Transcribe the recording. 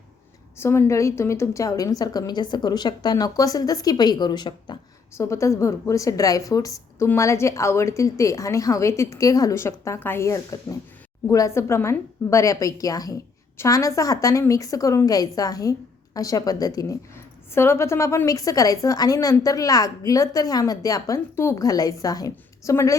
So मंडळी, तुम्ही तुमच्या आवडीनुसार कमी जास्त करू शकता, नको असेल तर स्किपही करू शकता. सोबतच भरपूर असे ड्रायफ्रूट्स तुम्हाला जे आवडतील ते आणि हवे तितके घालू शकता, काही हरकत नाही. गुळाचं प्रमाण बऱ्यापैकी आहे. छान असं हाताने मिक्स करून घ्यायचं आहे अशा पद्धतीने. सर्वप्रथम आपण मिक्स करायचं आणि नंतर लागलं तर ह्यामध्ये आपण तूप घालायचं आहे. सो मंडळी.